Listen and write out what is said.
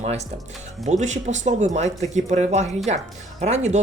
Майстер. Будучи послом, ви маєте такі переваги, як ранній